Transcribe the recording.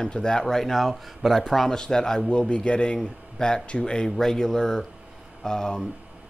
To that right now, but I promise that I will be getting back to a regular